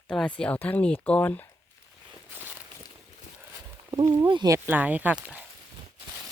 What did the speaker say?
แต่ว่าสิเอาทางนี้ก่อน อู้ยเห็ดหลายคัก